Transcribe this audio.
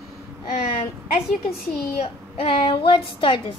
As you can see, let's start this.